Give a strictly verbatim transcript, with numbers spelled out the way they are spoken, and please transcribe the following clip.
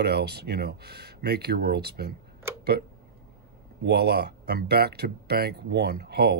Else, you know, make your world spin. But voila, I'm back to bank one, Hull.